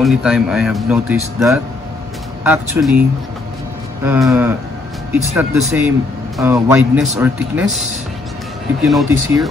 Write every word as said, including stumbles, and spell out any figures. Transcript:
Only time I have noticed that actually uh, it's not the same uh, wideness or thickness. If you notice here.